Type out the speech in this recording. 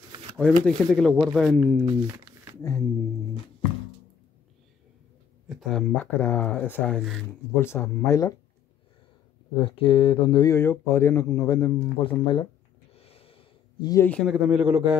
Obviamente hay gente que lo guarda en estas máscaras, o sea, en bolsas Mylar. Pero es que donde vivo yo, todavía no venden bolsas Mylar. Y hay gente que también le coloca